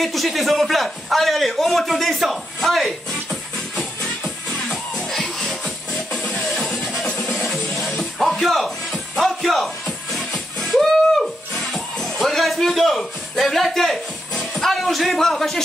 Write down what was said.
Toucher tes omoplates. Allez, allez, on monte, on descend. Allez. Encore, encore. Wouh! Redresse le dos, lève la tête, allonge les bras, va chercher.